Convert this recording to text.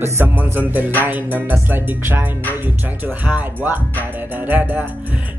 But someone's on the line, on a slightly crying. What you trying to hide? What? Da da da da da.